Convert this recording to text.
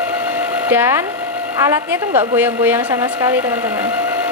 Dan alatnya tuh nggak goyang-goyang sama sekali teman-teman.